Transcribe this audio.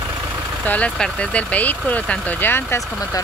Todas las partes del vehículo, tanto llantas como todas